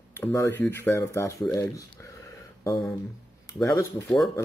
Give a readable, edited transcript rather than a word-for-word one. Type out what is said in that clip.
I'm not a huge fan of fast food eggs. I had this before, and